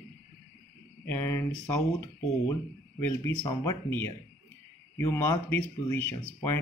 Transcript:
And south pole will be somewhat near. You mark these positions.